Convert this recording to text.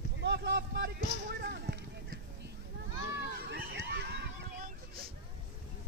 Nachlaufen, Mari, komm, hol dann!